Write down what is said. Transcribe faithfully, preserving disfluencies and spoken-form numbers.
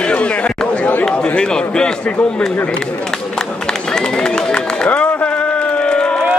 Vittu Heino kyllä. Kumminkin.